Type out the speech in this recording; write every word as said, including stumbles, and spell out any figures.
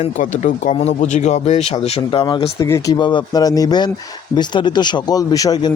কতটুকু কমন উপযোগী হবে, সাজেশনটা আমার কাছ থেকে কীভাবে আপনারা নেবেন, বিস্তারিত সকল বিষয় কিন্তু।